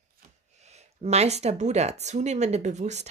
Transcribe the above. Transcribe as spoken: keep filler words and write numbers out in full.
Meister Buddha, zunehmende Bewusstheit.